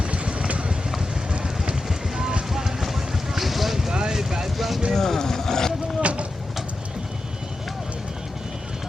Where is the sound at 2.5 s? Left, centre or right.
Centre.